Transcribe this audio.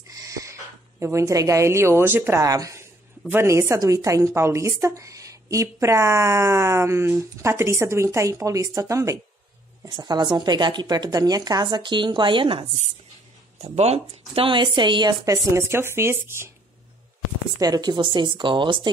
Eu vou entregar ele hoje pra Vanessa, do Itaim Paulista, e pra Patrícia, do Itaim Paulista também. Essas elas vão pegar aqui perto da minha casa, aqui em Guaianazes, tá bom? Então, esse aí as pecinhas que eu fiz. Espero que vocês gostem.